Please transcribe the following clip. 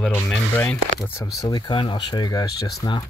Little membrane with some silicone. I'll show you guys just now.